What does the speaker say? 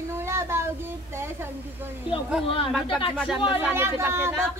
Nou la, pa gen pèsòn ki konnen. Ki okouran. M pa di madanm nan sa, nou te pase la.